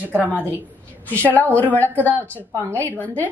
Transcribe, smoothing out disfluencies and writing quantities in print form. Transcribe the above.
இருக்கிற மாதிரி. யூஸ்வலாக ஒரு விளக்கு தான் வச்சுருப்பாங்க. இது வந்து.